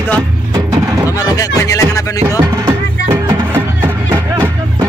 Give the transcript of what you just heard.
ᱫᱚ ᱫᱚᱢᱮ ᱨᱚᱜᱮ ᱠᱚ ᱧᱮᱞᱮ ᱠᱟᱱᱟ ᱯᱮ ᱱᱩᱭ ᱫᱚ᱾